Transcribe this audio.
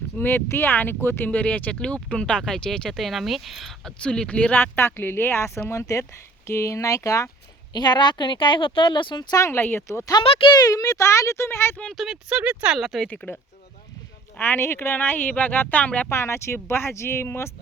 मेथी आणि कोथिंबीर याच्यातली उपटून टाकायची. याच्यात आहे ना मी चुलीतली राख टाकलेली आहे. असं म्हणतात की नाही का, ह्या राखणी काय होतं, लसूण चांगला येतो. थांबा की, मी तर आली, तुम्ही आहेत म्हणून तुम्ही सगळीच चाललात होय तिकडं. आणि इकडं नाही बघा तांबड्या पानाची भाजी मस्त.